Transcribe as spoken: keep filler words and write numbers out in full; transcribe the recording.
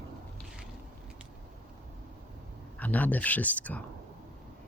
A nade wszystko.